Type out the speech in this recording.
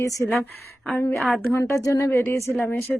বেরিয়েছিলাম, আমি আধ ঘন্টার জন্য বেরিয়েছিলাম, এসে।